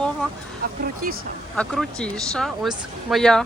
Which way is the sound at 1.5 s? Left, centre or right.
Centre.